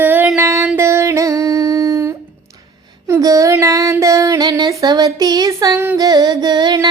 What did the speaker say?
नांदण ग नांदणन सवती संग ग.